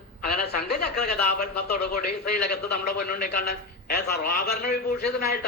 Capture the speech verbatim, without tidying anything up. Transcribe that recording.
അങ്ങനെ ശംഖചക്ര ഗദാപത്മത്തോടു കൂടി ശ്രീലകത്ത് നമ്മുടെ പൊന്നുണ്ണിക്കണ്ണൻ ഏ സർവാഭരണ വിഭൂഷിതനായിട്ട്.